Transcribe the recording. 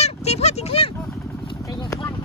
ចេញផុតចេញខ្លាំង ចេញខ្លាំង។